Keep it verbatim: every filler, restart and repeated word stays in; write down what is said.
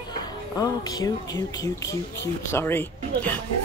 Oh, cute, cute, cute, cute, cute. Sorry.